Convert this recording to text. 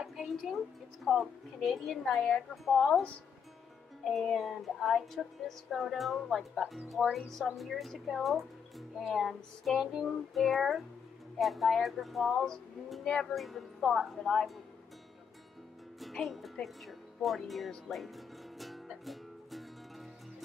Painting. It's called Canadian Niagara Falls, and I took this photo like about 40 some years ago, and standing there at Niagara Falls, never even thought that I would paint the picture 40 years later.